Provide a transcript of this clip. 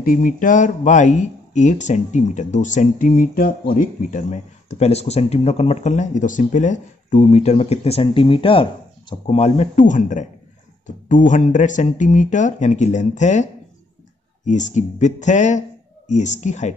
Centimetre by 8 centimetre, 2 centimetre और 1 metre में। तो पहले इसको सेंटीमीटर कन्वर्ट कर लें, ये तो सिंपल है। 2 मीटर में कितने सेंटीमीटर सबको मालूम है, 200। तो 200 सेंटीमीटर यानी कि लेंथ है, ये इसकी विड्थ है, ये इसकी हाइट।